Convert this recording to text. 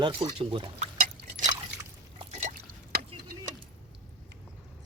Colourful चिंबोरा.